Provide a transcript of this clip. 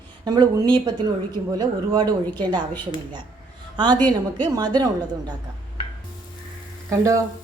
നമ്മൾ ഉണ്ണിയപ്പത്തിന് ഒഴിക്കും പോലെ ഒരുപാട് ഒഴിക്കേണ്ട ആവശ്യമില്ല. ആദ്യം നമുക്ക് മധുരമുള്ളത് ഉണ്ടാക്കാം. കണ്ടോ?